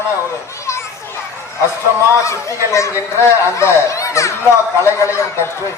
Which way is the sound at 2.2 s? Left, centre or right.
Left.